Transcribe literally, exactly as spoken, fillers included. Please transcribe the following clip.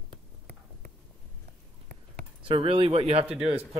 So really what you have to do is put